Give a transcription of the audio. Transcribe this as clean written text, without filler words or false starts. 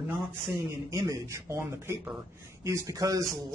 Not seeing an image on the paper is because